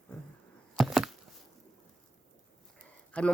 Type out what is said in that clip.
ขนม